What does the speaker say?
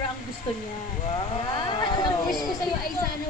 Ang gusto niya. Wow! Ang wish ko sa'yo ay sana.